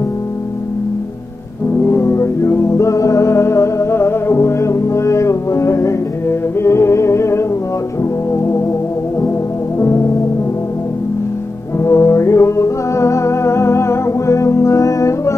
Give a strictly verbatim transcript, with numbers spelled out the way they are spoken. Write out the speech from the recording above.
Were you there when they laid him in the tomb? Were you there when they